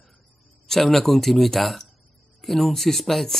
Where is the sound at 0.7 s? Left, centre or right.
Centre.